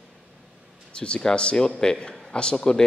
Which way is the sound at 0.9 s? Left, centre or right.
Left.